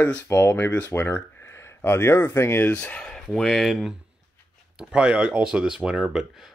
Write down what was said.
This fall, maybe this winter. The other thing is when, probably also this winter, but